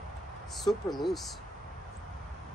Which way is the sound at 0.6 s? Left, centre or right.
Centre.